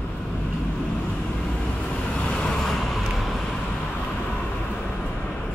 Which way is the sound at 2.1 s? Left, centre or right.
Centre.